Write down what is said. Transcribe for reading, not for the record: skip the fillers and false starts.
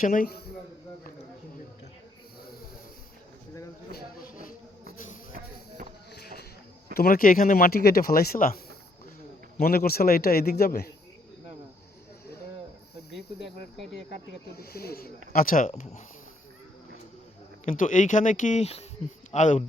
নাই। তোমরা কি এখানে মাটি কেটে ফেলাইছিলা? মনে করছিলা এটা এদিক যাবে? আচ্ছা, কিন্তু এইখানে কি আর?